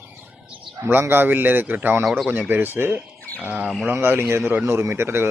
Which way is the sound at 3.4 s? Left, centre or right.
Right.